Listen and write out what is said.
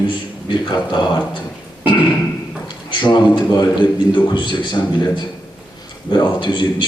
Bir kat daha arttı. Şu an itibariyle 1980 bilet ve 670